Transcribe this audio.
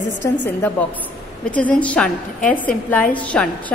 Resistance in the box, which is in shunt. S implies shunt.